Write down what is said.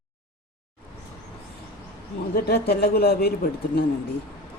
మొదట తెల్ల గులాబీలు పెడుతున్నానండి.